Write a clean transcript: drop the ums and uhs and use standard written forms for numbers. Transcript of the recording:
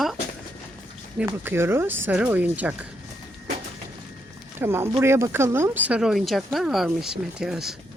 Ne bakıyoruz? Sarı oyuncak. Tamam, buraya bakalım. Sarı oyuncaklar var mı İsmet Yağız?